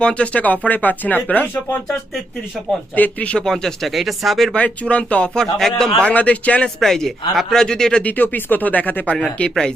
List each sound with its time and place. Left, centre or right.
0.0 s speech: centre
2.9 s speech: left
3.4 s speech: centre
4.5 s speech: left; by 5.9 s centre
6.1 s speech: left
6.7 s speech: centre
8.0 s speech: left